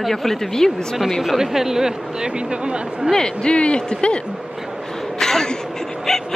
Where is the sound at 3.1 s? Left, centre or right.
Left.